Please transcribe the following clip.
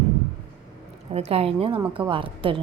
അത് കഴിഞ്ഞ് നമുക്ക് വറുത്തിടണം.